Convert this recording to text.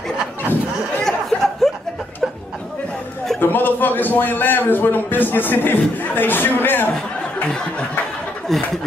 The motherfuckers who ain't laughing is where them biscuits in they shoe down.